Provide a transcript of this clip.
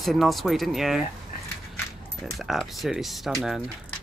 In last week, didn't you? Yeah. It's absolutely stunning.